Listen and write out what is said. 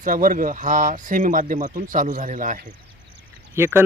वर्ग हा सेमी माध्यमातून चालू झालेला आहे.